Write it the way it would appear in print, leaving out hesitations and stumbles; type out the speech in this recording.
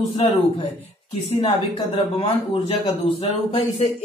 दूसरा रूप है। किसी नाभिक का द्रव्यमान ऊर्जा का दूसरा रूप है। इसे